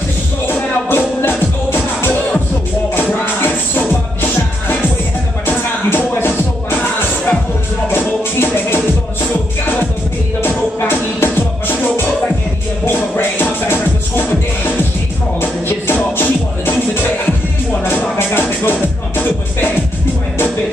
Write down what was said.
Go down, go nuts, go pop. I'm so on my grind, so about to shine. Way ahead of my time, you boys are so behind. Got hoes on the low, keep the haters on the slope. Got the paid up broke, I eat this off my stroke. Like Eddie and Boomerang, I'm back like a scuba dang. She ain't calling to just talk, she wanna do the thing. You wanna block, I got to go to come through and bang. You ain't the bitch.